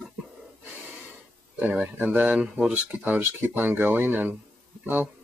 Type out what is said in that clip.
Anyway, and then I'll just keep on going, and well,